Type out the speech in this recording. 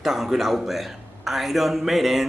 Tää on kyllä upea. Iron Maiden.